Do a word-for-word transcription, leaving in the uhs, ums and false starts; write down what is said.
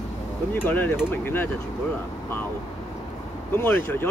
咁呢個咧，你好明顯咧就全部都難爆。咁我哋除咗